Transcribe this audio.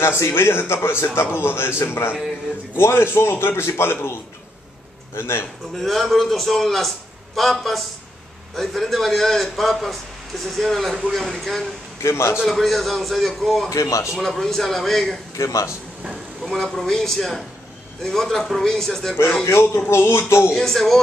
La Siberia se está sembrando. ¿Cuáles son los tres principales productos? Los principales productos son las papas, las diferentes variedades de papas que se siembran en la República Dominicana. ¿Qué más? Tanto en la provincia de San José de Ocoa, ¿Qué más? Como en la provincia de La Vega. ¿Qué más? Como en la provincia, en otras provincias del país. ¿Pero qué otro producto? También cebolla.